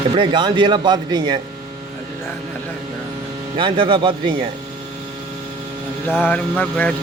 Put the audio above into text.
எப்படியோ காந்தியெல்லாம் பார்த்துட்டீங்க. எல்லாம் நல்லா இருக்கிறாங்க. காந்தி தாத்தா பார்த்துட்டீங்க. எல்லாருமே பேச.